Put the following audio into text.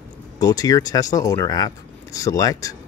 Go to your Tesla owner app, select